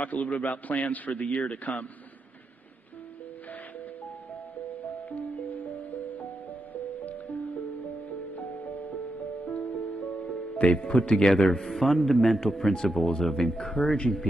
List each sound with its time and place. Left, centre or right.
0.0 s a man's voice: left
5.1 s music: left
9.5 s music: left
11.2 s a man's voice: centre